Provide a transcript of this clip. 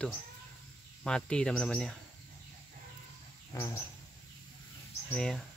Tuh mati teman-teman ya. Nah, ini ya.